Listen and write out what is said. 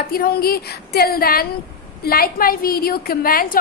आती रहूंगी। Till then, like my video, comment.